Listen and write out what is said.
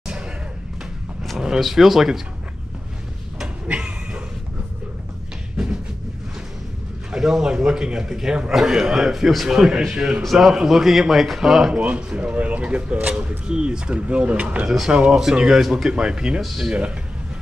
This feels like it's... I don't like looking at the camera. Yeah, it feels I feel like I should. Stop looking at my cock. Want to. All right, let me get the keys to the building. Is this how often you guys look at my penis? Yeah.